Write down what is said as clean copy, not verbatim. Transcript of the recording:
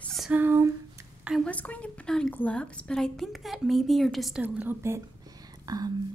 So, I was going to put on gloves, but I think that maybe you're just a little bit.